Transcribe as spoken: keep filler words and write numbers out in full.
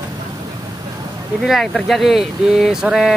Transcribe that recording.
Inilah yang terjadi di sore.